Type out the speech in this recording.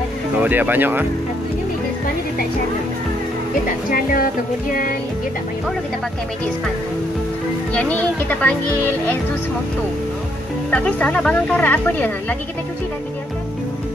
So dia banyak ah. Satunya Magic Sponge ni dia tak cala. Dia tak cala, kemudian dia tak payah. Baru kita pakai Magic Sponge. Yang ni kita panggil Exhaust Motor. Tak kisahlah barang karat apa dia. Lagi kita cuci, lagi dia akan.